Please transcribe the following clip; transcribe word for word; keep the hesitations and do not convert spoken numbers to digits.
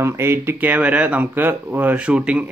Eight K വരെ നമുക്ക് shooting.